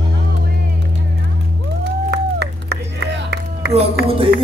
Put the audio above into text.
Aku pun tak ingat.